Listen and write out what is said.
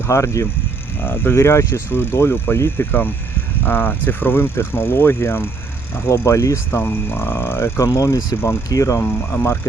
Гарді, довіряючи свою долю політикам, цифровим технологіям, глобалістам, економіці, банкірам, маркетингу.